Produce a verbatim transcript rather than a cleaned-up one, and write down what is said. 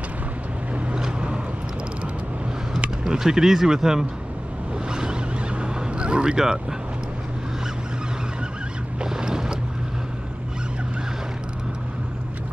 Gonna take it easy with him. What do we got?